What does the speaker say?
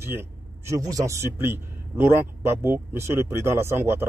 Je vous en supplie. Laurent Gbagbo, Monsieur le Président Alassane Ouattara.